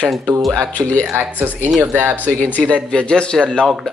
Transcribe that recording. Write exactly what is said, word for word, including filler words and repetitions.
To actually access any of the apps. So you can see that we are just uh, logged.